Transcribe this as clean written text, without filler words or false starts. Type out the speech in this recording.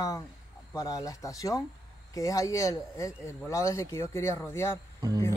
Para la estación, que es ahí el volado ese que yo quería rodear. Pero